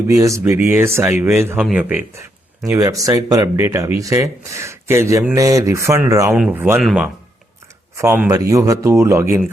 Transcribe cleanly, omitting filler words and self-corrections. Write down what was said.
MBBS, BDS, Ayurveda, હોમિયોપેથની website પર update આવી છે કે જેમને રિફંડ રાઉન્ડ 1માં ફોર્મ ભર્યું હતું, લોગિન.